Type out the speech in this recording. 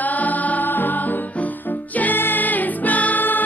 James Brown.